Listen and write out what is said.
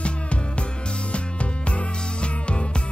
(no speech)